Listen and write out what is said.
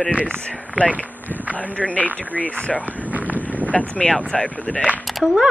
But it is like 108 degrees, so that's me outside for the day. Hello.